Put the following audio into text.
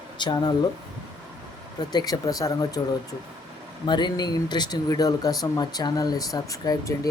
ఛానల్లో ప్రత్యక్ష ప్రసారంగా చూడవచ్చు. మరిన్ని ఇంట్రెస్టింగ్ వీడియోల కోసం మా ఛానల్ని సబ్స్క్రైబ్ చేయండి.